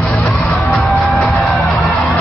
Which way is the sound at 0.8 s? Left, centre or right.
Centre.